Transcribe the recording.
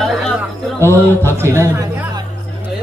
Thov txim na.